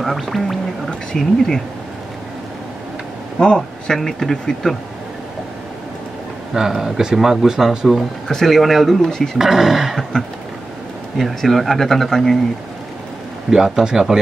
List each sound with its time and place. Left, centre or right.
0.0 s speech: centre
3.3 s speech: centre
6.5 s speech: centre
8.3 s speech: centre
9.4 s speech: centre
10.1 s speech: centre
11.1 s speech: centre
13.7 s speech: centre